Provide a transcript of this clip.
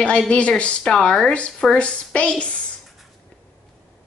These are stars for space.